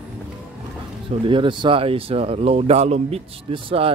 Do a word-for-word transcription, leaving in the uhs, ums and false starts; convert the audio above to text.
So the other side is uh, Lo Dalum Beach. This side.